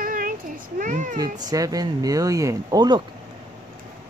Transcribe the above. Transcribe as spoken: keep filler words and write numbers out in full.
Minted seven million. Oh, look.